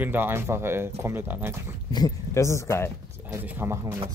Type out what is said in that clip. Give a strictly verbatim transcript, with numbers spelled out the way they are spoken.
Bin da einfach äh, komplett allein. Das ist geil. Also ich kann machen, was.